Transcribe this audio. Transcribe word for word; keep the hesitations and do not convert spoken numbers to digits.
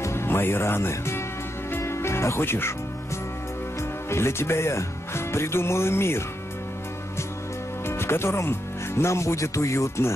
Мои раны. А хочешь, для тебя я придумаю мир, в котором нам будет уютно.